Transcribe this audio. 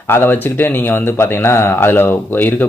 அதை வச்சுக்கிட்டு நீங்கள் வந்து பார்த்தீங்கன்னா அதில் இருக்க.